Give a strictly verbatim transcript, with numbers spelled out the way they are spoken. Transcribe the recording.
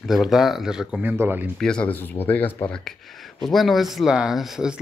De verdad les recomiendo la limpieza de sus bodegas para que, pues bueno, es la, es, es